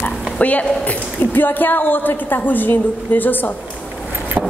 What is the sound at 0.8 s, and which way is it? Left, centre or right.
A woman's voice, left.